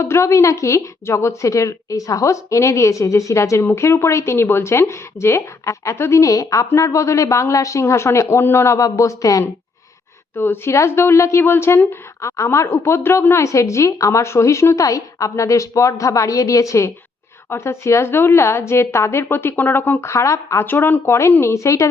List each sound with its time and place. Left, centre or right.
0.0 s a woman's voice: left
10.3 s a woman's voice: left
20.7 s a woman's voice: left